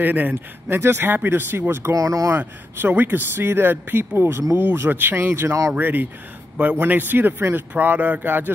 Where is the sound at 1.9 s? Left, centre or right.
Right.